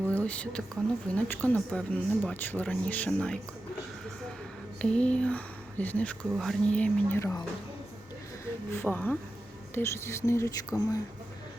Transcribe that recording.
З'явилася така новиночка, напевно, не бачила раніше Nike. І зі знижкою Garnier Mineral. Фа теж зі знижечками.